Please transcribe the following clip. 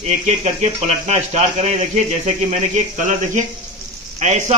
एक एक करके पलटना स्टार्ट करें। देखिए जैसे कि मैंने किया, कलर देखिए ऐसा।